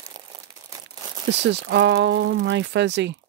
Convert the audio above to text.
This is all my fuzzy.